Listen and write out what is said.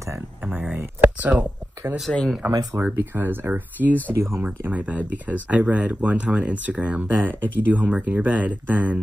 Am I right? So, currently sitting on my floor because I refuse to do homework in my bed because I read one time on Instagram that if you do homework in your bed, then